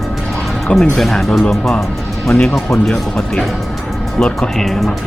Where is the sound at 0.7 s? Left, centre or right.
Centre.